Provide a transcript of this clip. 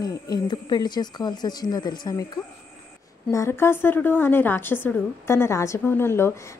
ఎందుకు పెళ్లి చేసుకోవాల్సి వచ్చిందో తెలుసా మీకు? నరకాసురుడు అనే రాక్షసుడు తన రాజభవనంలో